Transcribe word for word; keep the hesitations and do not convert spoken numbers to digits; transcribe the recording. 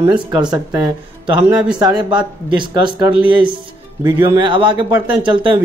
कर सकते हैं। तो हमने अभी सारे बात डिस्कस कर लिए इस वीडियो में। अब आगे बढ़ते हैं, चलते हैं।